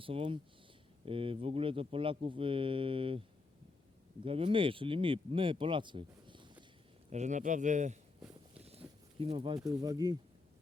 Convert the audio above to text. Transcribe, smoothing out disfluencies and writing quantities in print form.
Sobą. W ogóle to Polaków gramy my, czyli my Polacy. Także naprawdę kino warte uwagi.